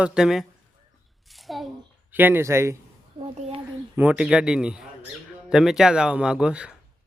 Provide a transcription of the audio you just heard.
તમે શેની સાવી? મોટી ગાડીની. તમે ક્યાં જવા માગો છો?